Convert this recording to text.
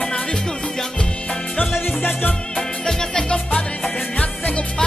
Una discusión. Yo le dije a John, se me hace compadre, se me hace compadre.